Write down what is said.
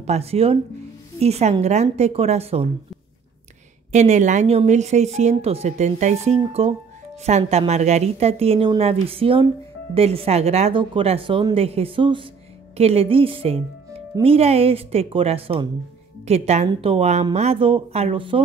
Pasión y sangrante corazón. En el año 1675, Santa Margarita tiene una visión del Sagrado Corazón de Jesús que le dice: mira este corazón que tanto ha amado a los hombres.